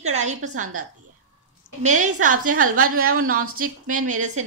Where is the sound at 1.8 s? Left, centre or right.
Centre.